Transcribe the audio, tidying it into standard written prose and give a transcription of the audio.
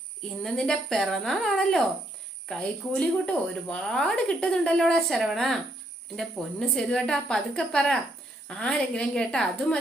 ഇന്ന് നിന്റെ പിറന്നാളാണല്ലോ. കൈക്കൂലി കൂട്ട് ഒരുപാട് കിട്ടുന്നുണ്ടല്ലോടാ ശരവണ. എന്റെ പൊന്നു സേതുവേട്ടാ, പതുക്കെ പറ. ആരെങ്കിലും കേട്ടാ അതും.